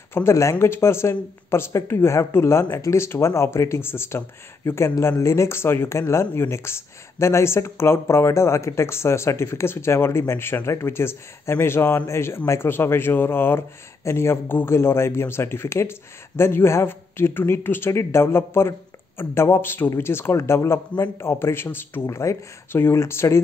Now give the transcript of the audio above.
From the language perspective, you have to learn at least one operating system. You can learn Linux or you can learn Unix. Then I said cloud provider architects certificates, which I have already mentioned, right? Which is Amazon, Microsoft Azure, or any of Google or IBM certificates. Then you have to need to study developer DevOps tool, which is called Development Operations Tool, right? So you will study